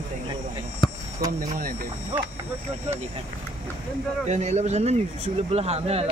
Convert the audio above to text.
Kom de ngone de. Ken ele basan ni su le bla ha me.